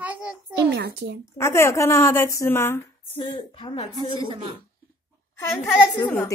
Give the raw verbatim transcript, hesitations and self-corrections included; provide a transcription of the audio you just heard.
一秒间。阿克有看到他在吃吗？吃，他们吃蝴蝶。他他在吃什么？